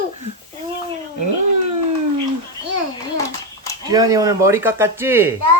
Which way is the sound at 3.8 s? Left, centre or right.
Centre.